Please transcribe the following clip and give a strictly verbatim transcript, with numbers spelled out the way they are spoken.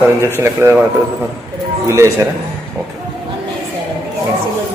Injection ఎక్కడ ఎక్కడ వీళ్ళే వేసారా? ఓకే. మొన్న వేసారండి.